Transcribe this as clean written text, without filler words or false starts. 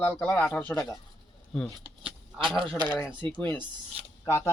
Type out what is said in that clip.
লাল colour 1800 টাকা। 1800 টাকা। দেখেন সিকোয়েন্স কাতান।